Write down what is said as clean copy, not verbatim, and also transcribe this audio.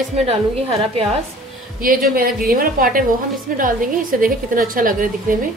इसमें डालूंगी हरा प्याज। ये जो मेरा ग्रीन वाला पार्ट है वो हम इसमें डाल देंगे। इसे देखें कितना अच्छा लग रहा है दिखने में।